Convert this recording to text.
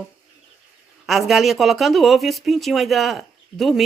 As galinhas colocando ovo e os pintinhos ainda dormindo.